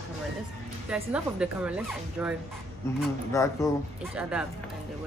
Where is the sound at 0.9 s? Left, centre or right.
Centre.